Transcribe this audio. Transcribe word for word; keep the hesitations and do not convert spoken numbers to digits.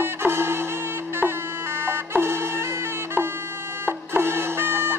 (no speech)